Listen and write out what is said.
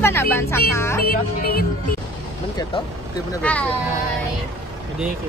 Ban saka. Men kéto, dia punya bensin. Hai. Jadi